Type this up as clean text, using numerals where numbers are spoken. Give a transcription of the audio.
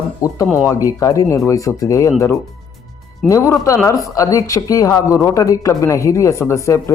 ಉತ್ತಮವಾಗಿ ಕಾರ್ಯನಿರ್ವಹಿಸುತ್ತಿದೆ ಎಂದರು. ನಿವೃತ್ತ ನರ್ಸ್ ಅಧೀಕ್ಷಕಿ ಹಾಗೂ ರೋಟರಿ ಕ್ಲಬ್ಬಿನ ಹಿರಿಯ ಸದಸ್ಯೆ.